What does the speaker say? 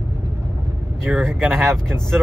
You're gonna have considerable